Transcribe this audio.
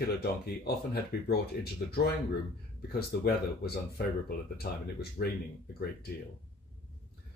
Donkey often had to be brought into the drawing room because the weather was unfavourable at the time and it was raining a great deal.